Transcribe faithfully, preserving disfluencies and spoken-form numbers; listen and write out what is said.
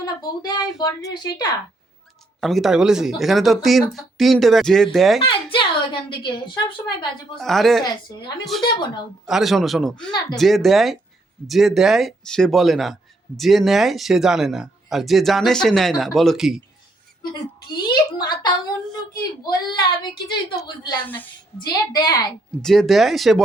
বউ দেয় বরের সেটা। আমি কি তাই বলেছি? এখানে তো তিন তিনটে ব্যাগ, যে দেয়। হ্যাঁ, যাও এখান থেকে, সব সময় বাজে প্রশ্ন আরে- করতে আসে। আমি দেবো না। আরে শোনো শোনো, না দেবো। যে দেয় যে দেয় সে বলে না, যে নেয় সে জানে না, আর যে জানে সে নেয় না। বলো কি? কি মাথা মুন্ডু কি বললা, আমি কিছুই তো বুঝলাম না। যে দেয় যে দেয় সে।